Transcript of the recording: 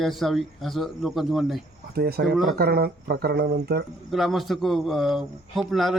असावी असं लोकांचं म्हणणं आहे. आता या सगळ्या प्रकरणानंतर ग्रामस्थ खूप नाराज.